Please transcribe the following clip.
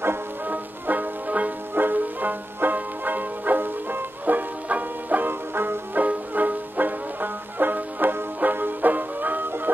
(no speech)